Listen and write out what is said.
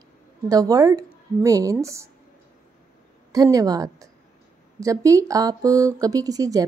The word means धन्यवाद। जब भी आप कभी किसी।